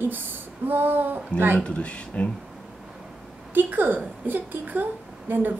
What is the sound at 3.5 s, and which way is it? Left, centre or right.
A woman's voice, right.